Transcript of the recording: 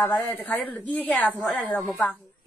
ပါတယ်။ တခါတည်း ပြေးခဲ့ရတာဆိုတော့ အဲ့ဒါတွေတော့ မပါဘူး။